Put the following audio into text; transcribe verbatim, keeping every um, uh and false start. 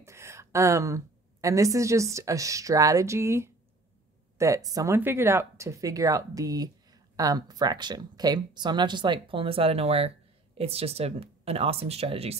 Um, and this is just a strategy that someone figured out to figure out the um, fraction, okay? So I'm not just like pulling this out of nowhere. It's just a, an awesome strategy.